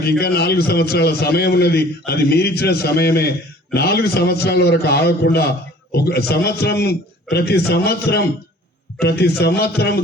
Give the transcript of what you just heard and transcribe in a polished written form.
ఇంకా 4 సంవత్సరాల సమయం ఉన్నది, అది మీరిచ్చిన సమయమే. 4 సంవత్సరాల వరకు ఆగకుండా ఒక సంవత్సరం ప్రతి సంవత్సరం.